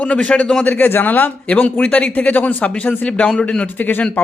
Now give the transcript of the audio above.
বিষয়টা তোমাদেরকে জানালাম এবং 20 তারিখ থেকে যখন সাবমিশন স্লিপ ডাউনলোডের নোটিফিকেশন।